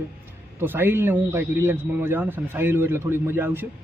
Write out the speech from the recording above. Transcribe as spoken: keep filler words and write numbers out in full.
તો સાહિલને હું કાંઈક રિલાયન્સ મોલમાં જવાનું છે અને સાહિલ હોય એટલે થોડી મજા આવશે.